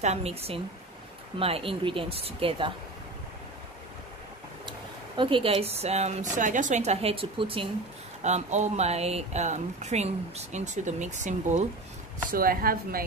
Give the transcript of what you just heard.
Start mixing my ingredients together. Okay guys, so I just went ahead to put in all my creams into the mixing bowl. So I have my